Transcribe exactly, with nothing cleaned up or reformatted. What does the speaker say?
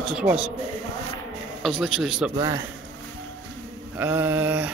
Just was. I was literally just up there. Uh.